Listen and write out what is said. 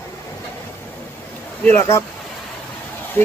นี่แหละครับ